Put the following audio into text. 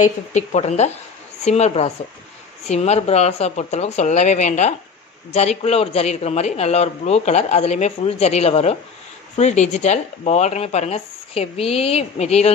550க்கு போட்டிருந்த simmer பிராஸோ. Simmer பிராஸோ பொறுத்தளவுக்கு சொல்லவே வேண்டாம். ஜரிக்குள்ளே ஒரு ஜரி இருக்கிற மாதிரி நல்ல ஒரு ப்ளூ கலர், அதுலேயுமே ஃபுல் ஜரியில் வரும். ஃபுல் டிஜிட்டல் பார்டருமே பாருங்கள், ஹெவி மெட்டீரியல்.